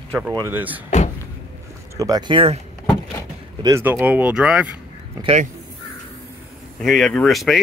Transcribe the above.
Whichever one it is. Let's go back here. It is the all-wheel drive, okay? And here you have your rear space.